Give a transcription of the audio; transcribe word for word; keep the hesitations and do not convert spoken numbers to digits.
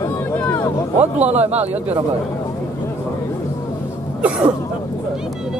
Odbilo ono je mali, odbio Robert.